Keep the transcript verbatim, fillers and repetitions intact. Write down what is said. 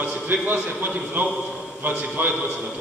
двадцять три класи, а потім знову двадцять два і двадцять два.